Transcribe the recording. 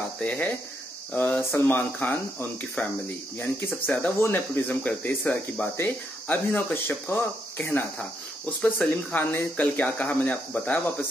आते हैं सलमान खान और उनकी फैमिली, यानी कि सबसे ज्यादा वो नेपोटिज्म करते हैं। इस तरह की बातें अभिनव कश्यप का कहना था। उस पर सलीम खान ने कल क्या कहा मैंने आपको बताया। वापस।